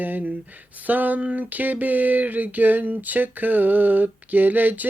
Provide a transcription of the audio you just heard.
Sanki bir gün çıkıp gelecek.